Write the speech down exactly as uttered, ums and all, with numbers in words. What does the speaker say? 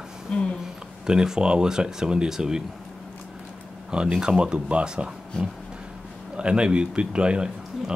Mm. twenty-four hours, right? Seven days a week. Uh, then come out to bus. Uh. Mm. At night we bit dry, right?